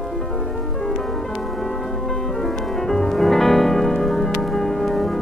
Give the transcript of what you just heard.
(no speech)